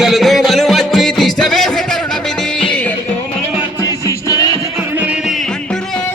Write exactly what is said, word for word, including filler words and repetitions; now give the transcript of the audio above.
దోమలు వచ్చి తిష్ట వేసే తరుణమిది. దోమలు వచ్చి శిష్ట వేసే తరుణమిది. అంటురో.